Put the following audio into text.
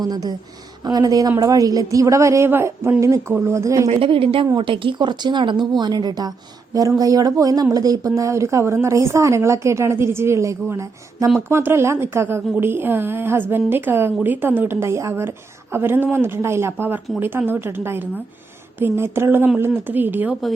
പോകുന്നത്. അങ്ങനെ ദേ നമ്മുടെ വഴിയിലെത്തി. ഇവിടെ വരെ വണ്ടി നിൽക്കുള്ളൂ. അത് നമ്മളുടെ വീടിന്റെ അങ്ങോട്ടേക്ക് കുറച്ച് നടന്നു പോകാനുണ്ട് കേട്ടോ. വെറും കൈയോടെ പോയി നമ്മൾ ദേ ഇപ്പം ഒരു കവറ് നിറയെ സാധനങ്ങളൊക്കെ ആയിട്ടാണ് തിരിച്ച് വീട്ടിലേക്ക് പോകണത്. നമുക്ക് മാത്രമല്ല, നിക്കാക്കും കൂടി, ഹസ്ബൻഡിന്റെ ഇക്കാക്കും കൂടി തന്നു വിട്ടിട്ടുണ്ടായി. അവരൊന്നും വന്നിട്ടുണ്ടായില്ല. അപ്പോൾ അവർക്കും കൂടി തന്നു വിട്ടിട്ടുണ്ടായിരുന്നു. പിന്നെ ഇത്രയുള്ളൂ നമ്മൾ ഇന്നത്തെ വീഡിയോ. അപ്പോൾ.